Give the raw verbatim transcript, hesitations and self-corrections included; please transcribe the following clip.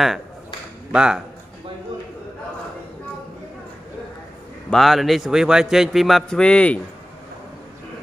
បាទ បាទ នេះសវិសវាយចេញពីម៉ាប់ឆ្វេង។